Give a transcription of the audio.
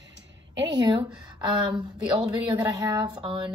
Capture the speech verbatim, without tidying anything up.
Anywho, um, the old video that I have on